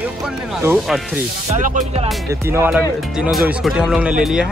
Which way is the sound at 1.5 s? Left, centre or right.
Centre.